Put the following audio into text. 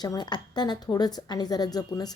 त्याच्यामुळे आत्ता ना थोडंच आणि जरा जपूनच.